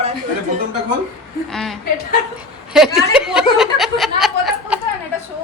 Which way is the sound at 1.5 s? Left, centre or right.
Centre.